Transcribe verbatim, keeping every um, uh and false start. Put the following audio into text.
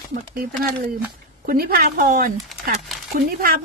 เมื่อกี้พนันลืม คุณนิพาพรค่ะ คุณนิพา